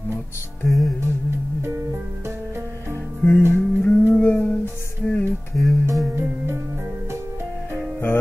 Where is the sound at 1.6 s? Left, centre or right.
Right.